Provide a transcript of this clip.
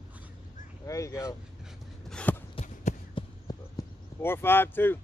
There you go. 4-5-2.